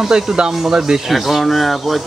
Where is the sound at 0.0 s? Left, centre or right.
Centre.